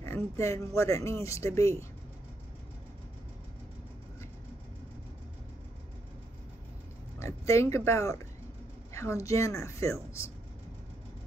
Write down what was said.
Than what it needs to be. Think about how Jenna feels.